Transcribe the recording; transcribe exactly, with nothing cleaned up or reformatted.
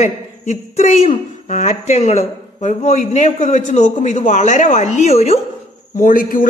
ഇത്രയും ആറ്റങ്ങൾ. അപ്പോൾ ഇതിനെയൊക്കെ വെച്ച് നോക്കുമ്പോൾ ഇത് വളരെ വലിയൊരു മോളിക്യൂൾ.